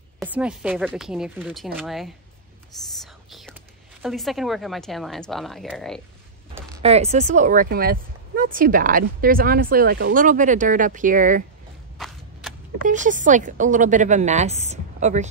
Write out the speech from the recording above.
This is my favorite bikini from Boutine LA. So cute. At least I can work on my tan lines while I'm out here, right? All right, so this is what we're working with. Not too bad. There's honestly like a little bit of dirt up here. There's just like a little bit of a mess over